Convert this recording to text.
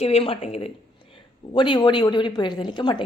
நிற்கவே மாட்டேங்குது. ஓடி ஓடி ஓடி ஓடி போயிடுது, நிற்க மாட்டேங்குது.